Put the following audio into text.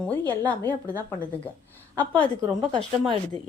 போது எல்லாமே அப்படி தான் பண்ணுதுங்க. அப்போ அதுக்கு ரொம்ப கஷ்டமாயிடுது.